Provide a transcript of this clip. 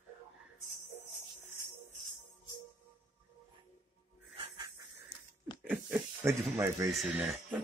Why'd you put my face in there?